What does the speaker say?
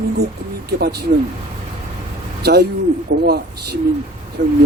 대한민국 국민께 바치는 자유공화 시민혁명.